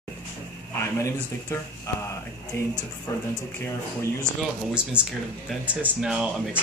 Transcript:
Hi, my name is Victor. I came to Preferred Dental Care 4 years ago. I've always been scared of dentists. Now I'm excited.